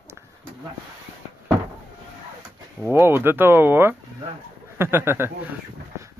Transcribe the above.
Во, вот этого во. Да. Козочку.